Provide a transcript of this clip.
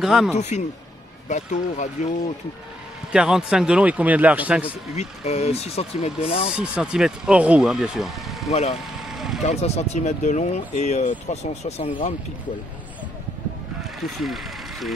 Grammes. Tout fini. Bateau, radio, tout. 45 de long et combien de large? 5, 8, 6 cm de large. 6 cm hors roue, hein, bien sûr. Voilà. 45 cm de long et 360 grammes pile poil. Tout fini.